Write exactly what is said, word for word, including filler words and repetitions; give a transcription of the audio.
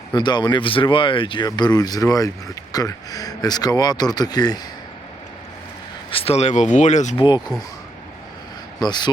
Ну да, вони взривають, беруть, взривають, беруть. Кар- Ескаватор такий. Сталева воля збоку. Насос.